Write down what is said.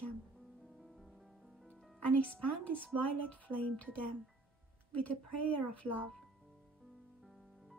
Them and expand this violet flame to them with a prayer of love.